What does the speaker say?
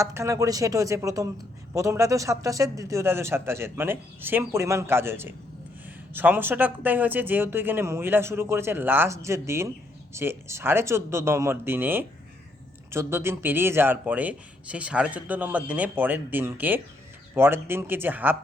7খানা করে সেট হয়েছে। প্রথমটাতেও 7টা set, দ্বিতীয়টাতেও 7টা set, মানে সেম পরিমাণ কাজ হয়েছে। সমস্যাটা কোথায় হয়েছে, যেহেতু এখানে মহিলা শুরু করেছে লাস্ট যে দিন, সে 14.5 নম্বর দিনে, 14 দিন পেরিয়ে যাওয়ার পরে সেই 14.5 নম্বর দিনে পরের দিনকে যে হাফ।